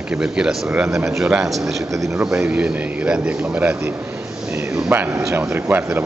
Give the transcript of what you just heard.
Anche perché la stragrande maggioranza dei cittadini europei vive nei grandi agglomerati urbani, diciamo tre quarti della